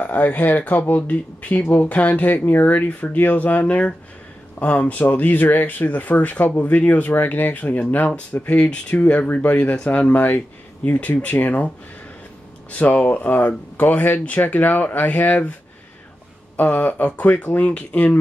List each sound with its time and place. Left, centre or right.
0.0 s speech: left
12.7 s speech: left
16.5 s speech: left